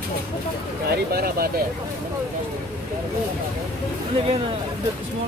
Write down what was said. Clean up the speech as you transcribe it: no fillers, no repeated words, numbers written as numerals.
Gari bhara bade.